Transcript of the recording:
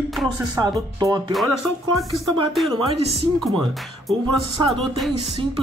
Processador top. Olha só o clock que está batendo, mais de 5, mano. O processador tem